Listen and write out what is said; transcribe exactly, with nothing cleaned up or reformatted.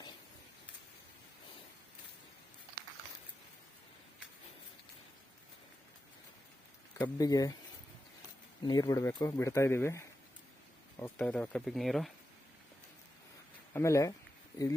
ಕಬ್ಬಿಗೆ ನೀರು ಬಿಡಬೇಕು, ಬಿಡ್ತಾ ಇದ್ದೀವಿ, ಹೋಗ್ತಾ ಇದ್ದಾವೆ ಕಬ್ಬಿಗೆ ನೀರು. ಆಮೇಲೆ ಇಲ್ಲಿ.